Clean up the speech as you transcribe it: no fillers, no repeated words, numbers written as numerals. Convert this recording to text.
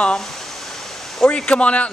Or you come on out.